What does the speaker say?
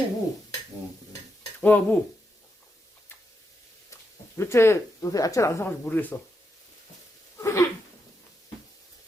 무. 어, 그래. 와, 무. 요새 야채를 안 사가지고 모르겠어.